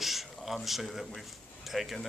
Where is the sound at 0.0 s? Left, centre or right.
Centre.